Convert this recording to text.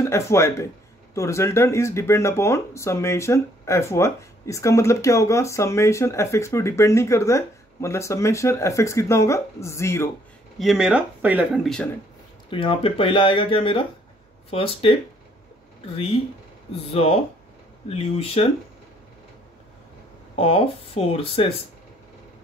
F Y पे, तो resultant is depend upon summation F Y। इसका मतलब क्या होगा, summation F x पे डिपेंड नहीं करता है, मतलब summation F x कितना होगा, जीरो। ये मेरा पहला कंडीशन है। तो यहाँ पे पहला आएगा क्या मेरा, first step resolution of forces।